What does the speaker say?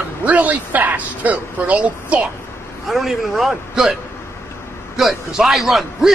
Really fast, too, for an old fart. I don't even run. Good. Good, because I run really.